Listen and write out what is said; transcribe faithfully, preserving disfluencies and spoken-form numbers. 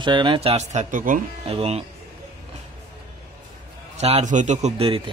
কারণে চার্জ থাকতো কম এবং চার্জ হইতো খুব দেরিতে।